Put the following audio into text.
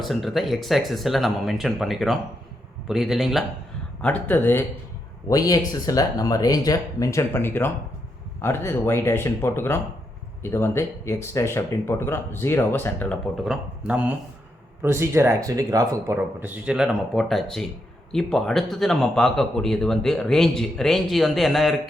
X ஆக்சிஸில் நம்ம mention பண்ணிக்கிறோம். புரியுது இல்லைங்களா? அடுத்தது ஒய் ஆக்சிஸில் நம்ம ரேஞ்சை மென்ஷன் பண்ணிக்கிறோம். அடுத்தது இது ஒய் டேஷ்னு போட்டுக்கிறோம். இது வந்து எக்ஸ் டேஷ் அப்படின்னு போட்டுக்கிறோம். ஜீரோவை சென்டரில் போட்டுக்கிறோம். நம்ம ப்ரொசீஜர் ஆக்சுவலி கிராஃபுக்கு போடுற ப்ரொசீஜரில் நம்ம போட்டாச்சு. இப்போ அடுத்தது நம்ம பார்க்கக்கூடியது வந்து ரேஞ்சு. ரேஞ்சு வந்து என்ன?